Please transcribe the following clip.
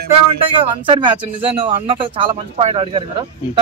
అంటే ఇక one side match. నిజం, నువ్వు అన్నట్టు చాలా మంచి పాయింట్ అడిగారు మీరు.